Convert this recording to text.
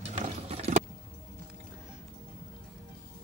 (no speech)